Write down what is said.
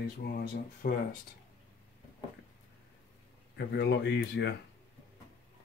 These wires up first. It'll be a lot easier.